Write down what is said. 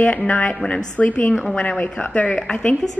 At night when I'm sleeping or when I wake up. So I think this